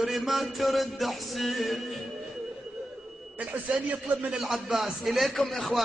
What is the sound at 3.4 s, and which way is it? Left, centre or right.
A man's voice, right.